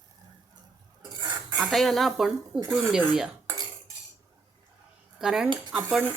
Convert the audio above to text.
आता याला आपण उकळून देऊया, कारण आपण.